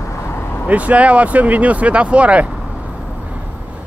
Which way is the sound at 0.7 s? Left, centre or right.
Centre.